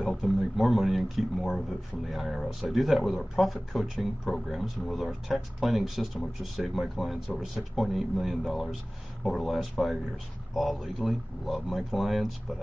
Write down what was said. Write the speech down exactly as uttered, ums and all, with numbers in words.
Help them make more money and keep more of it from the I R S. I do that with our profit coaching programs and with our tax planning system, which has saved my clients over six point eight million dollars over the last five years. All legally. Love my clients, but